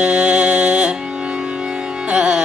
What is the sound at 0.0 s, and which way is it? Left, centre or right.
Music, centre.